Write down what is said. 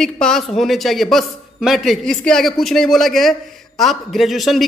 पास होने चाहिए, बस मैट्रिक, इसके आगे कुछ नहीं बोला गया है। आप ग्रेजुएशन भी।